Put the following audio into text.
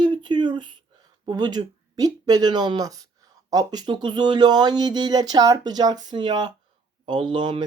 Bitiriyoruz. Babacım bitmeden olmaz. 69'u ile 17 ile çarpacaksın ya. Allah'ım.